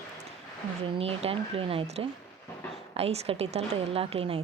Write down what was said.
ನೋಡಿರಿ, neat and clean ಆಯ್ತು ರೀ. ಐಸ್ ಕಟ್ಟಿತ್ತಲ್ಲ ರೀ, ಎಲ್ಲ ಕ್ಲೀನ್ ಆಯ್ತು.